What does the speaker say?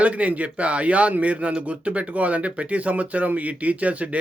వాళ్ళకి నేను చెప్పా, అయ్యా మీరు నన్ను గుర్తు పెట్టుకోవాలంటే ప్రతి సంవత్సరం ఈ టీచర్స్ డే.